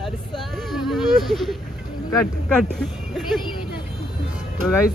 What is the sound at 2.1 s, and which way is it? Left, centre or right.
Speech, centre.